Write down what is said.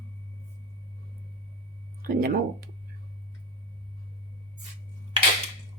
கொஞ்சமாக உப்பு.